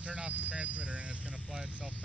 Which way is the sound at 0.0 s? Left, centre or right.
Right.